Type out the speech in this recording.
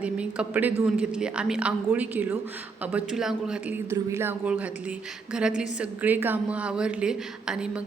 मी कपडे धुवून घेतले, आम्ही आंघोळी केलो, बच्चूला आंघोळ घातली, ध्रुवीला आंघोळ घातली, घरातली सगळे कामं आवरले आणि मग.